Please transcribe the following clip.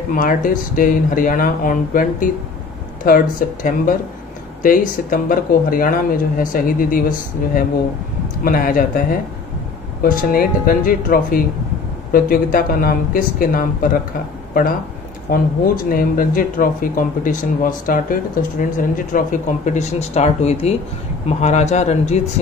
Martyrs Day in Haryana on 23 September. 23 सितंबर को हरियाणा में जो है शहीदी दिवस जो है वो मनाया जाता है। क्वेश्चन 8, रणजी ट्रॉफी प्रतियोगिता का नाम किसके नाम पर रखा पड़ा? On whose name Ranji Trophy competition was started? तो students, Ranji trophy competition start हुई थी महाराजा रणजीत सिंह।